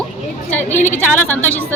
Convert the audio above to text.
దీనికి చాలా సంతోషిస్తున్నాం.